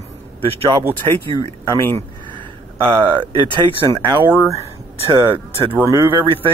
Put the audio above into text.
This job will take you, I mean, it takes an hour to remove everything.